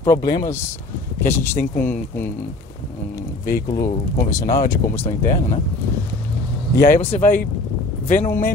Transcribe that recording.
Problemas que a gente tem com um veículo convencional de combustão interna, né? E aí você vai vendo um